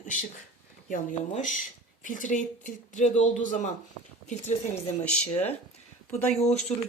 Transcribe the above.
Işık yanıyormuş. Filtre dolduğu zaman filtre temizleme ışığı. Bu da yoğuşturucu.